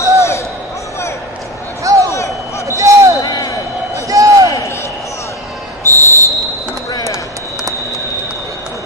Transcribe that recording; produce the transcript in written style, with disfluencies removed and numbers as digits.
Go! Again! Again!